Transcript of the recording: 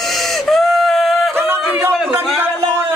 केना के धिया पुता।